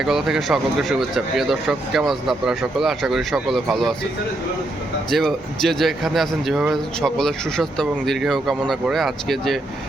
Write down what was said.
গলা থেকে সকলকে শুভেচ্ছা। প্রিয় দর্শক, কেমন আছেন আপনারা সকলে? আশা করি সকলে ভালো আছেন। যে যে যেখানে আছেন, যেভাবে আছেন, সকলের সুস্বাস্থ্য এবং দীর্ঘায়ু কামনা করে আজকে যে